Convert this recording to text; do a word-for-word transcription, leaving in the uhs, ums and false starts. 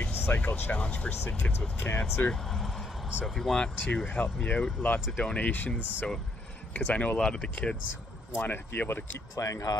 Cycle Challenge for Sick Kids with Cancer. So if you want to help me out, lots of donations. So, because I know a lot of the kids want to be able to keep playing hockey.